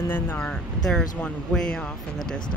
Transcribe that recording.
And then there's one way off in the distance.